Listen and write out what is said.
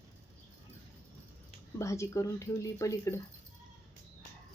भाजी करून ठेवली पलीकडं.